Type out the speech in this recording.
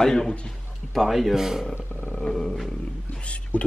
Meilleur outil. Pareil.